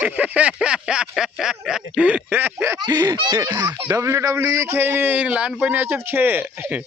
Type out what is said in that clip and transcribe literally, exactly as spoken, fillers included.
W W E खेळली लहानपणी, असेच खेळ.